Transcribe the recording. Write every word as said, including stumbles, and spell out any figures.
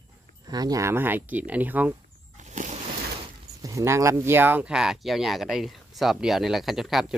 หาหญ้ามาหากิน อันนี้ห้อง นางลำยองค่ะ เกี่ยวหญ้าก็ได้สอบเดียวนี่แหละค่ะจนข้ามจน